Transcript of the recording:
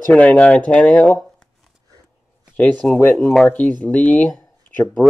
299 Tannehill. Jason Witten, Marqise Lee, Jabril.